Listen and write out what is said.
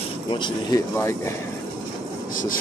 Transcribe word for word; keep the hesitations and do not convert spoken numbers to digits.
I want you to hit like, subscribe.